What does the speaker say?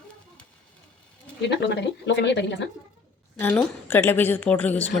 ಲಿಡ್ನ close ಮಾಡ್ತಾ ಇದ್ದೀನಿ. Low ಫ್ಲೇಮಲ್ಲಿ ಇಡ್ತಾ ಇದ್ದೀನಿ ಗ್ಯಾಸ್ನ. ನಾನು ಕಡಲೆ ಬೀಜದ ಪೌಡ್ರ್ ಯೂಸ್.